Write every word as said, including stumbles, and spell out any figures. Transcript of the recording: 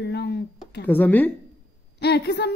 Casame. Eh, Casablanca.